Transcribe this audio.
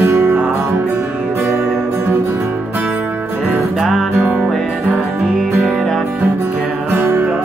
I'll be there. And I know when I need it, I can count.